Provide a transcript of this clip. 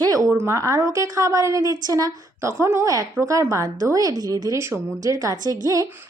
ওর মা আর ওকে খাবার এনে দিচ্ছে না। তখন ও এক প্রকার বাধ্য হয়ে ধীরে ধীরে সমুদ্রের কাছে গিয়ে।